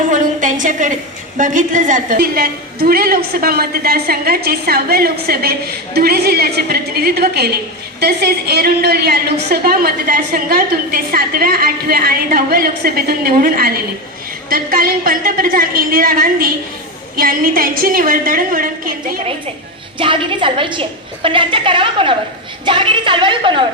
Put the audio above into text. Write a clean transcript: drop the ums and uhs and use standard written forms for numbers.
म्हणून त्यांच्याकडे बघितलं जातं. जिल्ह्यात धुळे लोकसभा मतदारसंघाचे सहाव्या लोकसभेत धुळे जिल्ह्याचे प्रतिनिधित्व केले. तसेच एरंडोल या लोकसभा मतदारसंघातून ते सातव्या, आठव्या आणि 10व्या लोकसभेतून निवडून आलेले. तत्कालीन पंतप्रधान इंदिरा गांधी यांनी त्यांची निवड दळणवळण केंद्रीय करायचंय, जहागिरी चालवायची आहे, पण राज्य करावं कोणावर? जहागिरी चालवावी कोणावर?